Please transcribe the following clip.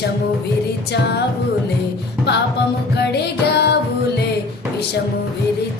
విషము విరిచావులే, పాపము కడిగావులే, విషము.